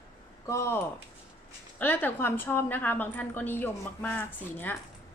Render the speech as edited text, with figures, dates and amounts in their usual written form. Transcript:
ก็ แล้วแต่ความชอบนะคะ บางท่านก็นิยมมากๆ สีเนี้ย